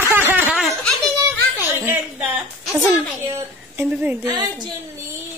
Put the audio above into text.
Ito na lang akin. Ang ganda. Ito akin. Cute. Ay, bebe, hindi. Ah, Jenny.